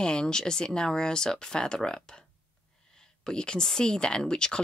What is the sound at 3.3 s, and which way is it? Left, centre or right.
Speech, centre.